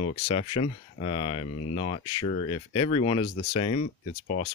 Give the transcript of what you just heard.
Exception. I'm not sure if everyone is the same. It's possible.